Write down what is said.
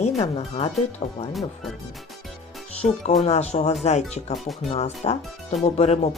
Нам нагадують овальну форму. Шубка у нашого зайчика пухнаста, тому беремо.